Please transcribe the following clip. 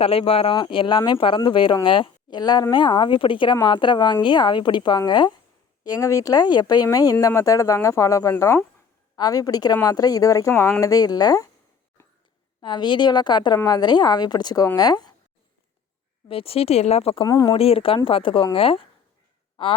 தலைபாரம் எல்லாமே பறந்து போயிடுங்க. எல்லாருமே ஆவி பிடிக்கிற மாத்திரை வாங்கி ஆவி பிடிப்பாங்க. எங்கள் வீட்டில் எப்பயுமே இந்த மெத்தடை தாங்க ஃபாலோ பண்ணுறோம். ஆவி பிடிக்கிற மாத்திரை இது வரைக்கும் வாங்கினதே இல்லை. நான் வீடியோவில் காட்டுற மாதிரி ஆவி பிடிச்சிக்கோங்க. பெட்ஷீட் எல்லா பக்கமும் மூடி இருக்கான்னு பார்த்துக்கோங்க.